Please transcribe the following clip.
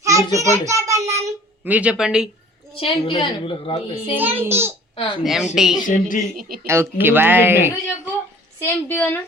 మీరు చెప్పండి. మీరు చెప్పండి. Same to. వీళ్ళకి రాదు. Empty. Same. Okay, bye. నువ్వు చెప్పు, సేమ్ టు అను.